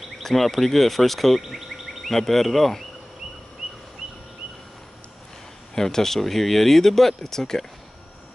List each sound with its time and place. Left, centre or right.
0.2 s speech: centre
5.8 s speech: centre